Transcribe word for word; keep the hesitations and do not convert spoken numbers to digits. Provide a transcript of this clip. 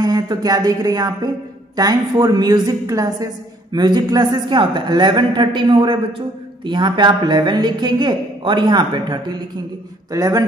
हैं तो क्या देख रहे हैं यहाँ पे, time for music classes. Music classes क्या होता है, इलेवन थर्टी में हो रहा है बच्चों, तो यहाँ पे आप इलेवन लिखेंगे और यहाँ पे थर्टी लिखेंगे। तो इलेवन।